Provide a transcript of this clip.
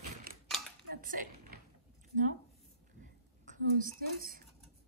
That's it. Now close this.